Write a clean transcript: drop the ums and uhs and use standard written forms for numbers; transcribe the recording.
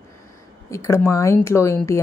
ఇక్కడ మా ఇంట్లో ఏంటి